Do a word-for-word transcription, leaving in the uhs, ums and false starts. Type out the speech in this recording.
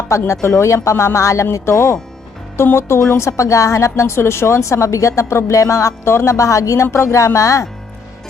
Kapag natuloy ang pamamaalam nito. Tumutulong sa paghahanap ng solusyon sa mabigat na problema ang aktor na bahagi ng programa.